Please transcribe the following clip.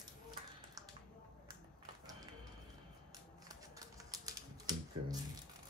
I think.